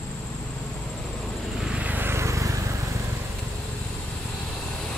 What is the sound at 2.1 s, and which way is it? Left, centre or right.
Vehicle, right.